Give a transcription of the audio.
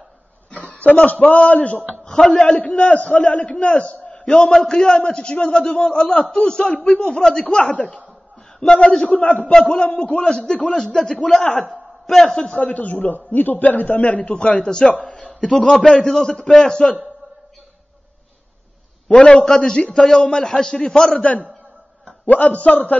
Ça marche pas, les gens. خلي عليك الناس، خلي عليك الناس. يوم القيامة tu viendras devant Allah tout seul، بمفردك، وحدك. ما غاديش يكون معك باك ولا أمك ولا جدك ولا جدتك ولا أحد. Personne ne sera avec toi ce jour-là. Ni ton père, ni ta mère, ni ton frère, ni ta sœur, ni ton grand-père, ni tes ancêtres, personne. ولو قد جئت يوم الحشر فردا وأبصرت.